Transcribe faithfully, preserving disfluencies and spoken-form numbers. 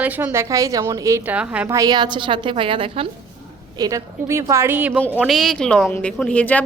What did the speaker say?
Collection দেখাই, যেমন এইটা। হ্যাঁ, ভাইয়া আছে সাথে, ভাইয়া দেখান। এটা খুবই ভারী এবং অনেক লং, দেখুন হেজাব।